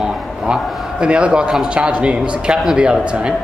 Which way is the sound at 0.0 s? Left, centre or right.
Centre.